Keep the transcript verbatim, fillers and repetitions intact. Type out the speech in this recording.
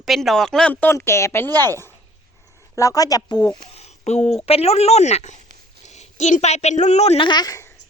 เป็นดอกเริ่มต้นแก่ไปเรื่อย เราก็จะปลูกปลูกเป็นรุ่นๆน่ะ กินไปเป็นรุ่นๆนะคะ